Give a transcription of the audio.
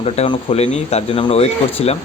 কাউন্টারটা এখনও খোলেনি, তার জন্য আমরা ওয়েট করছিলাম।